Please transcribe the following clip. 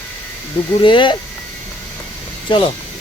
ডুগুরে চলো।